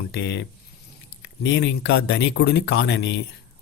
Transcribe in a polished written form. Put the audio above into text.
ఉంటే నేను ఇంకా ధనికుడిని కానని.